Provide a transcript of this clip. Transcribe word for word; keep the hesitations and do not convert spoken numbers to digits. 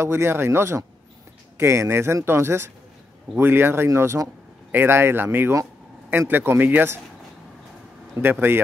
William Reynoso, que en ese entonces William Reynoso era el amigo, entre comillas, de Freddy.